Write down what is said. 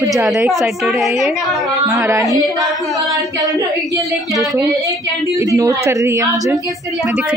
कुछ ज़्यादा एक्साइटेड है ये महारानी, देखो इग्नोर कर रही है मुझे। मैं दिख।